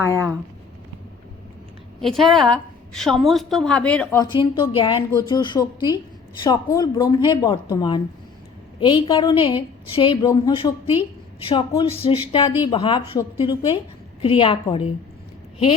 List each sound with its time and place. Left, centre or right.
0.0 s speech: centre
2.0 s a woman's voice: centre; by 14.9 s left